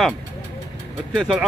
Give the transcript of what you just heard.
التيس.